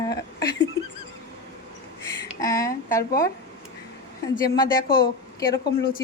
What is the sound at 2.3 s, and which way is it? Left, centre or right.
Speech, centre.